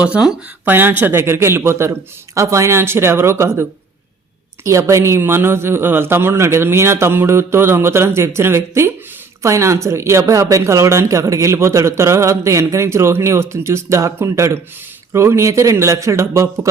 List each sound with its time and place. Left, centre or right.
0.0 s speech: centre
0.6 s a man's voice: right